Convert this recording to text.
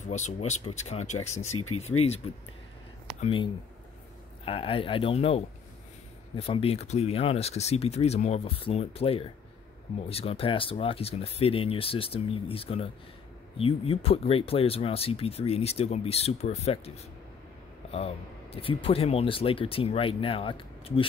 Russell Westbrook's contracts than CP3's, but I mean, I don't know if I'm being completely honest, because CP3 is more of a fluent player. He's going to pass the rock. He's going to fit in your system. He's going to you put great players around CP3 and he's still going to be super effective. If you put him on this Laker team right now, we